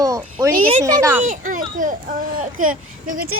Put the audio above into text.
올리겠습니다. 누구지?